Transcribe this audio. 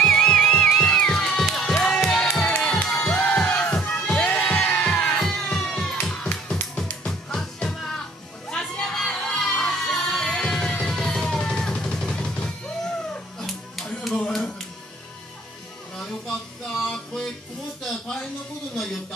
ありがとうございます。あ、よかった。これこぼしたら大変なことになるよ。